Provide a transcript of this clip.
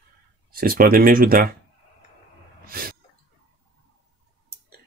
Vocês podem me ajudar.